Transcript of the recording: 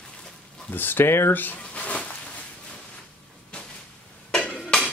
The stairs.